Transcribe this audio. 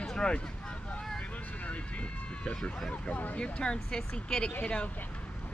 Strike. The catcher's trying to cover. Your turn, sissy. Get it, kiddo.